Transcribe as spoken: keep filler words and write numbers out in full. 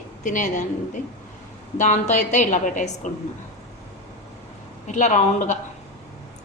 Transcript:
తినేదండి. దాంతో అయితే ఇలా పెట్టేసుకుంటున్నాను ఇట్లా రౌండ్గా.